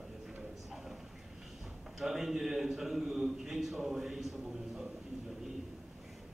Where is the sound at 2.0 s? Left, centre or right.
Centre.